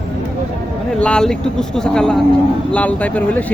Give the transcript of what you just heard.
মানে লাল একটু কুচকুচা কালা লাল টাইপের হলে।